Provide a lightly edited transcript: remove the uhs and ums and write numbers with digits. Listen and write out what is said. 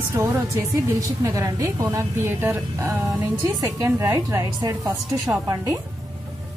Store వచ్చేసి దిల్సుఖ్ నగర్ అండి. Konark theatre నుంచి second right, right side first shop అండి.